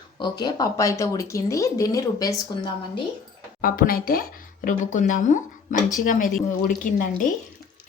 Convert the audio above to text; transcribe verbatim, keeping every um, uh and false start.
Okay, పప్పు అయితే ఉడికింది. దీన్ని రుబ్బేసుకుందామండి. పప్పునైతే రుబ్బుకుందాము. మంచిగా మెది ఉడికిందండి.